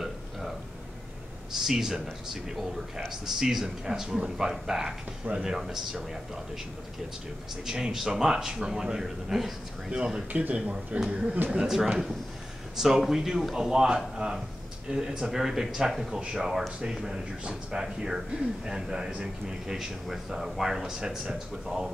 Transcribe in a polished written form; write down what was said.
Seasoned, I can see the older cast, the seasoned cast will invite back, and they don't necessarily have to audition, but the kids do, because they change so much from one year to the next. It's crazy. They don't have their kids anymore after a year. That's right. So we do a lot. It's a very big technical show. Our stage manager sits back here and is in communication with wireless headsets with all of